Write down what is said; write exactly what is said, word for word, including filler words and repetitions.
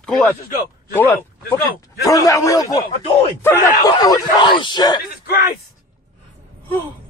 Go left. Just go. Just go left. Just go. Just go. Turn that wheel, boy. I'm going. Turn that fucking wheel. Oh shit. Jesus Christ.